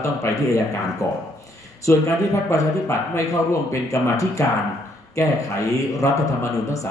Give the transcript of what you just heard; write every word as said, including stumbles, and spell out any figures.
ต้องไปที่อัยการก่อน ส่วนการที่พรรคประชาธิปัตย์ไม่เข้าร่วมเป็นกรรมาธิการแก้ไขรัฐธรรมนูญทั้ง